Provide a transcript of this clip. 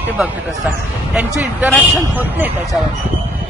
ते बघत असतात, त्यांची इंटरॅक्शन होत नाही त्याच्यावर.